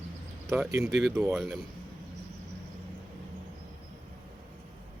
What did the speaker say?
Та індивідуальним.